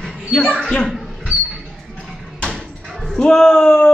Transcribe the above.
Yeah. Whoa!